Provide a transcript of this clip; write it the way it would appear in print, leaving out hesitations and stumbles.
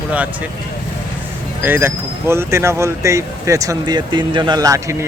আছে। এই দেখো, বলতে না বলতেই পেছন দিয়ে তিনজনা লাঠি নিয়ে।